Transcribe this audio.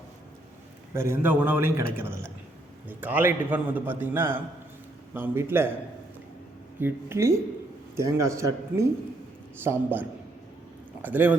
வேறு எந்த உணவுலையும் கிடைக்கிறதில்ல. இன்னைக்கு காலை டிஃபன் வந்து பார்த்திங்கன்னா நம்ம வீட்டில் இட்லி, தேங்காய் சட்னி, சாம்பார். அதிலே வந்து.